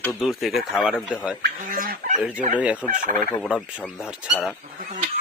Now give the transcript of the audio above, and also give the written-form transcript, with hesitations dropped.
তো দূর থেকে খাবার আনতে হয়, এর জন্যই এখন সময় পাবো না সন্ধ্যার ছাড়া।